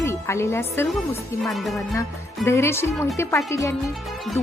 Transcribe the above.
आलेल्या सर्व मुस्लिम बांधवांना धैर्यशील मोहिते पाटील यांनी.